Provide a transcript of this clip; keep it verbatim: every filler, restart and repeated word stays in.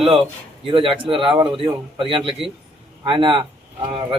లో ఈరోజు యాక్చువల్గా రావాలి ఉదయం పది గంటలకి. ఆయన ఆ, రవి.